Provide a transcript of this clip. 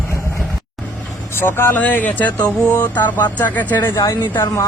সকাল হয়ে গেছে, তবুও তার বাচ্চাকে ছেড়ে যায়নি তার মা।